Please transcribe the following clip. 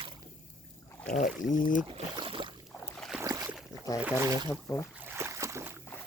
ต่ออีก ใกล้ๆกันเลยครับผม